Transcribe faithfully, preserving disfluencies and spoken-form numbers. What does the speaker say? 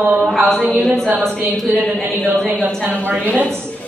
Housing units that must be included in any building of ten or more units.